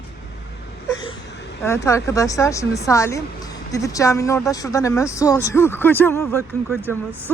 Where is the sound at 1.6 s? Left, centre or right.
Centre.